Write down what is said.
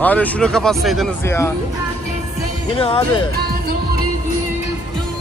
Abi şunu kapatsaydınız ya. Bu ne abi?